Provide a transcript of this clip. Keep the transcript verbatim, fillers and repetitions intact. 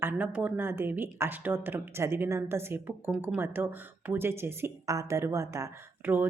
అన్నపూర్ణాదేవి అష్టోత్తరం చదివినంతసేపు కుంకుమతో పూజ చేసి ఆ తరువాత రోజు.